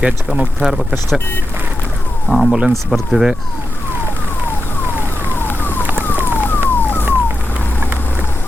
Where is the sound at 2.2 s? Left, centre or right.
Centre.